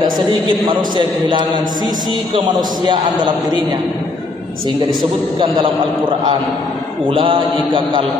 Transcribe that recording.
Tidak sedikit manusia yang kehilangan sisi kemanusiaan dalam dirinya, sehingga disebutkan dalam Al-Quran, "Ulaika kal